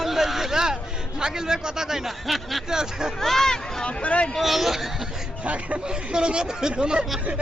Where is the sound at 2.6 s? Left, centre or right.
Centre.